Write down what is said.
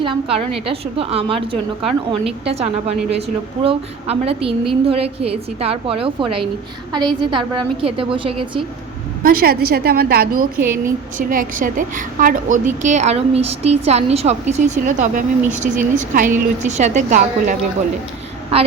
কারণ এটা শুধু আমার জন্য, কারণ অনেকটা চানা পানি রয়েছিল, পুরো আমরা 3 দিন ধরে খেয়েছি, তারপরেও ফোরাইনি। আর এই যে তারপর আমি খেতে বসে গেছি, আমার সাথে সাথে আমার দাদুও খেয়ে নিচ্ছিলো একসাথে। আর ওদিকে আরও মিষ্টি চাটনি সব কিছুই ছিল, তবে আমি মিষ্টি জিনিস খাইনি, লুচির সাথে গা গোলাবে বলে। আর।